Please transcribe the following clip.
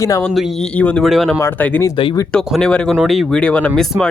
ನಾವೊಂದು ಈ ಒಂದು ವಿಡಿಯೋವನ್ನು ಮಾಡ್ತಾ ಇದ್ದೀನಿ. ದಯವಿಟ್ಟು ಕೊನೆವರೆಗೂ ನೋಡಿ, ವಿಡಿಯೋವನ್ನು ಮಿಸ್ ಮಾಡಿ.